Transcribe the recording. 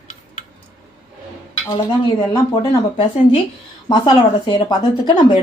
அவ்வளோதாங்க. இதெல்லாம் போட்டு நம்ம பிசைஞ்சி மசாலா வடை செய்கிற பதத்துக்கு நம்ம.